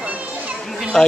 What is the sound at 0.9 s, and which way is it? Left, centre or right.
Speech, centre.